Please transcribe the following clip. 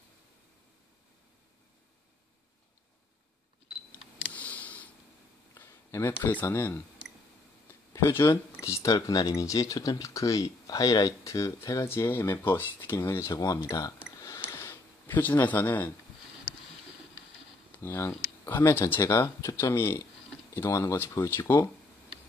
MF에서는 표준, 디지털 분할 이미지, 초점 피크, 하이라이트 세 가지의 MF 어시스트 기능을 제공합니다. 표준에서는 그냥 화면 전체가 초점이 이동하는 것이 보여지고,